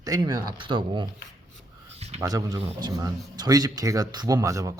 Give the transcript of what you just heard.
때리면 아프다고 맞아본 적은 없지만 저희 집 개가 두 번 맞아봤거든요.